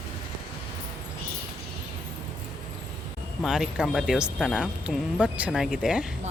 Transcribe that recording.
ಮಾರಿಕಾಂಬ ದೇವಸ್ಥಾನ ತುಂಬ ಚೆನ್ನಾಗಿದೆ.